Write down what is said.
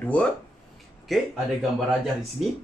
2. Okey, ada gambar rajah di sini.